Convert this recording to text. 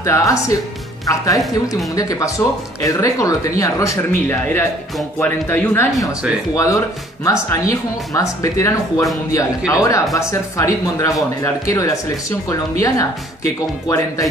Hasta este último mundial que pasó, el récord lo tenía Roger Milla. Era con 41 años el jugador más añejo, más veterano en jugar un mundial. Ahora va a ser Farid Mondragón, el arquero de la selección colombiana, que con